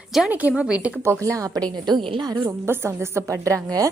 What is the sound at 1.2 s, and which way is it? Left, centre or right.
Speech, right.